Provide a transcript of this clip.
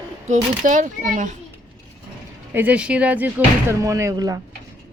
কবুতর, ওমা, এই যে সিরাজি কবুতর মনে এগুলা।